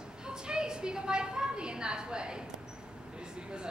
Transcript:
How dare you speak of my family in that way? It is because